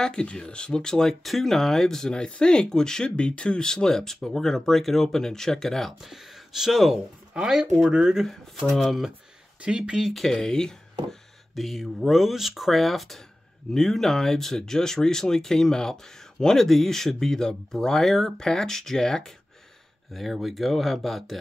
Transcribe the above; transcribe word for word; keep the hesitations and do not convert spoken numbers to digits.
Packages. Looks like two knives and I think what should be two slips, but we're gonna break it open and check it out. So I ordered from T P K the Rosecraft new knives that just recently came out. One of these should be the Briar Patch Jack. There we go. How about that?